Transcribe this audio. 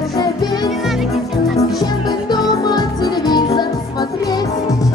Петь, чем быть дома телевизор смотреть.